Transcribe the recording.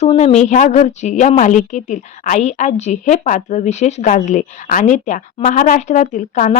सून मी ह्या घरची या मालिकेतील आई आजी हे पात्र विशेष गाजले आणि त्या महाराष्ट्रातील काना.